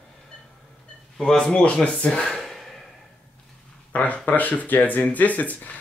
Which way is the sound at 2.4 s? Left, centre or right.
Centre.